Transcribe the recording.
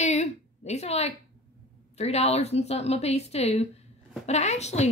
These are like $3 and something a piece too. But I actually